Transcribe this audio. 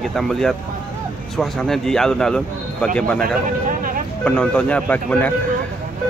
Kita melihat suasana di alun-alun, bagaimana penontonnya, bagaimana.